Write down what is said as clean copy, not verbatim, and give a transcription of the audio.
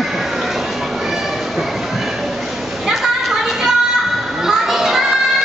皆さんこんにちは。こんにちは。